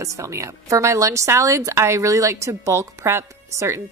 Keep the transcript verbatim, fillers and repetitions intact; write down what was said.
Fill me up. For my lunch salads, I really like to bulk prep certain